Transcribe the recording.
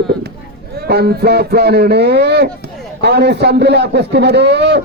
पंचाचा निर्णय आणि संपलेल्या कुस्तीमध्ये.